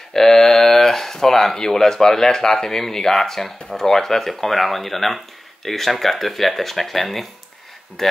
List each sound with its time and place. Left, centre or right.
0.1 s speech: centre